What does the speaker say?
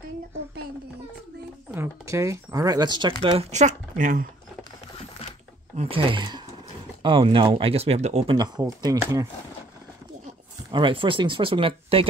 And open this one. Okay. All right, let's check the truck now. Okay. Oh no, I guess we have to open the whole thing here. Yes. All right, first things first, we're going to take